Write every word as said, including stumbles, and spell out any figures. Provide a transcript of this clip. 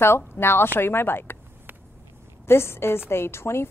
So now I'll show you my bike. This is the twenty.